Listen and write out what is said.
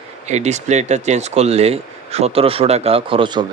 এই ডিসপ্লেটা চেঞ্জ করলে 1700 টাকা খরচ হবে।